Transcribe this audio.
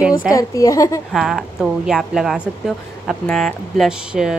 Use करती है। हाँ, तो ये आप लगा सकते हो अपना ब्लश।